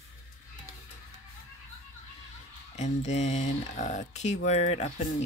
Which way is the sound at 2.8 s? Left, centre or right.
Left.